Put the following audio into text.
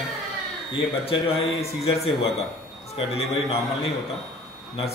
ये बच्चा जो है ये सीजर से हुआ था, इसका डिलीवरी नॉर्मल नहीं होता।